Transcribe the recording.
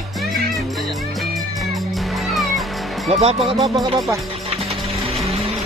Nggak apa-apa, nggak apa-apa, nggak apa-apa.